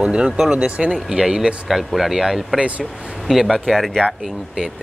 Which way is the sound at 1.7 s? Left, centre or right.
Centre.